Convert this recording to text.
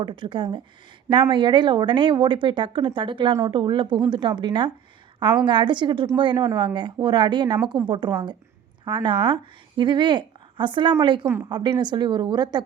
போட்டுட்ருக்காங்க. நாம் இடையில உடனே ஓடி போய் டக்குன்னு தடுக்கலான்னு உள்ளே புகுந்துட்டோம் அப்படின்னா அவங்க அடிச்சுக்கிட்டு இருக்கும்போது என்ன பண்ணுவாங்க, ஒரு அடியை நமக்கும் போட்டுருவாங்க. ஆனால் இதுவே அஸ்ஸலாமு அலைக்கும் அப்படின்னு சொல்லி ஒரு உரத்த.